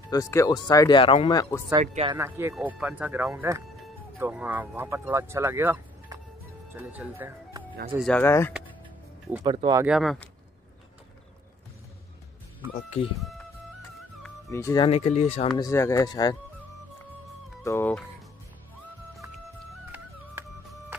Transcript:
तो इसके उस साइड जा रहा हूँ मैं। उस साइड क्या है ना कि एक ओपन सा ग्राउंड है, तो हाँ वहाँ पर थोड़ा अच्छा लगेगा। चलिए चलते हैं। यहाँ से जगह है, ऊपर तो आ गया मैं, बाकी नीचे जाने के लिए सामने से जगह है शायद। तो।